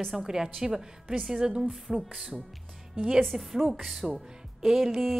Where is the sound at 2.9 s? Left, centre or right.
Right.